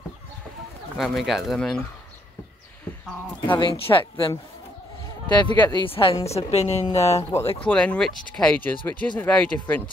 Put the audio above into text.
when we get them, and having checked them, don't forget these hens have been in what they call enriched cages, which isn't very different.